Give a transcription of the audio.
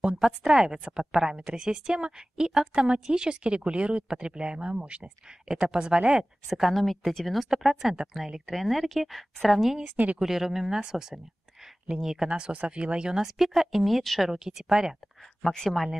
Он подстраивается под параметры системы и автоматически регулирует потребляемую мощность. Это позволяет сэкономить до 90% на электроэнергии в сравнении с нерегулируемыми насосами. Линейка насосов Wilo Jonas Pico имеет широкий типоряд. Максимальный